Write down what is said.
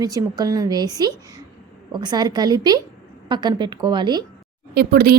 మిర్చి ముక్కలను వేసి ఒకసారి కలిపి పక్కన పెట్టుకోవాలి. ఇప్పుడు.